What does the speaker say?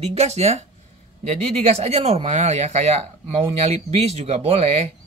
Digas ya. Jadi digas aja normal ya, kayak mau nyalip bis juga boleh.